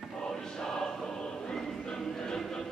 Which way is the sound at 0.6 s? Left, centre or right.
Centre.